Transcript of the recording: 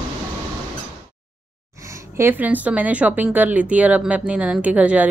हे friends, तो मैंने shopping कर ली थी और अब मैं अपनी ननद के घर जा रही।